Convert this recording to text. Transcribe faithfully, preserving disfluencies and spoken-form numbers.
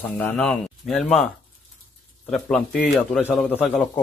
Sanganón. Mi hermano, tres plantillas, tú le echas lo que te salga los cojones.